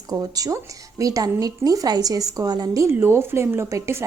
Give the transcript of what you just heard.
చేసుకోవచ్చు. వీటన్నిటిని ఫ్రై చేసుకోవాలండి. లో ఫ్లేమ్లో పెట్టి ఫ్రై.